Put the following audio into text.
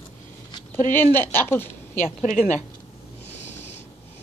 Put it in the apple. Yeah, put it in there.